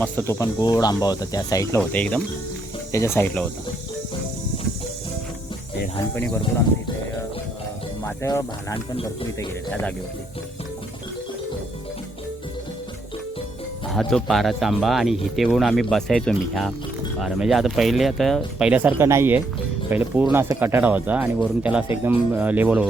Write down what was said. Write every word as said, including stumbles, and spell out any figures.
मस्त तो पण गोड आंबा होता, त्या साईडला होता, एकदम त्याच्या साईडला होता. ते लहानपणी भरपूर आमच्या इथे अ, माझं भा- लहानपण भरपूर इथे गेले त्या जागेवरती. हा जो पाराचा आंबा आणि इथे येऊन आम्ही बसायचो मी ह्या पारा, म्हणजे आता पहिले, आता पहिल्यासारखं नाही आहे. पहिले पूर्ण असं कटाडा होता आणि वरून त्याला असं एकदम लेवल.